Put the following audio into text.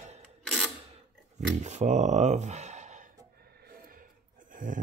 V5.